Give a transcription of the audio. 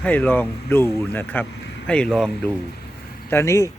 ให้ลองดูนะครับ ให้ลองดู ตอนนี้